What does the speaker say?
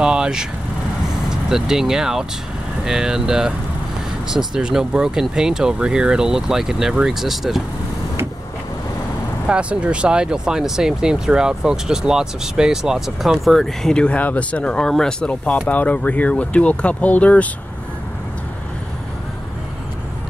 Massage the ding out, and since there's no broken paint over here, it'll look like it never existed. Passenger side, you'll find the same theme throughout, folks. Just lots of space, lots of comfort. You do have a center armrest that'll pop out over here with dual cup holders.